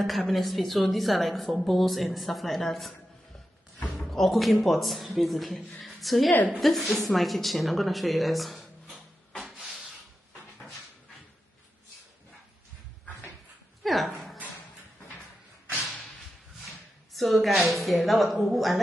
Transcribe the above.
Cabinet space. So these are like for bowls and stuff like that, or cooking pots basically. So yeah, this is my kitchen. I'm gonna show you guys. Yeah. So guys, yeah, that was, oh, I